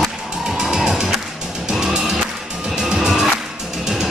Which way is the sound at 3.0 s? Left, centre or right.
Centre.